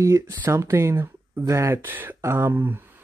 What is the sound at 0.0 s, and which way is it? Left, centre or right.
Speech, right.